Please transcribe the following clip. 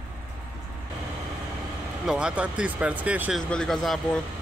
No, hát a 10 perc késésből igazából.